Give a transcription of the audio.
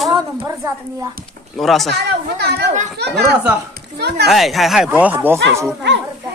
Norasa. Norasa. Hai hai hai, bo bo kho su.